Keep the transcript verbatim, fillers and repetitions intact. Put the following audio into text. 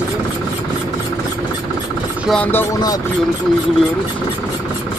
Şu anda onu atıyoruz, uyguluyoruz.